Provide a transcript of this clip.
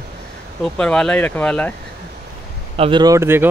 ऊपर वाला ही रखवाला है। अब रोड देखो।